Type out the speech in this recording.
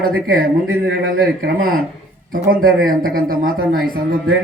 ಮಾಡೋದಕ್ಕೆ ಮುಂದಿನ ದಿನಗಳಲ್ಲಿ ಕ್ರಮ ತಗೊಂತಾರೆ ಅಂತಕ್ಕಂಥ ಮಾತನ್ನು ಈ ಸಂದರ್ಭದಲ್ಲಿ.